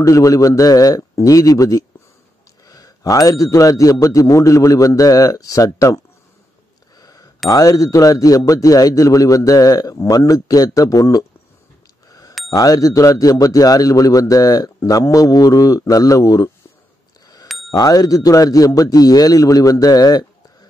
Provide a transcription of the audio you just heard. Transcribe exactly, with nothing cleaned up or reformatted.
மூன்றில் வெளிவந்த நீதிபதி, ஆயிரத்தி தொள்ளாயிரத்தி எண்பத்தி மூன்றில் வெளிவந்த சட்டம், ஆயிரத்தி தொள்ளாயிரத்தி எண்பத்தி ஐந்தில் வெளிவந்த மண்ணுக்கேத்த பொண்ணு, ஆயிரத்தி தொள்ளாயிரத்தி எண்பத்தி ஆறில் வெளிவந்த நம்ம ஊரு நல்ல ஊரு, ஆயிரத்தி தொள்ளாயிரத்தி எண்பத்தி ஏழில் வெளிவந்த.